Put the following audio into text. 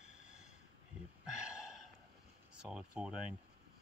Yep. Solid 14.